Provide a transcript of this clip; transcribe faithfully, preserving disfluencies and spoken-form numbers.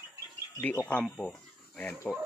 D. Ocampo. Ayan po.